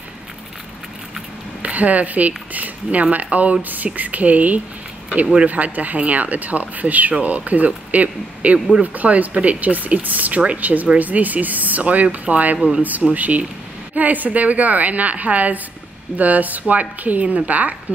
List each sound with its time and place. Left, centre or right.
1.6 s speech: right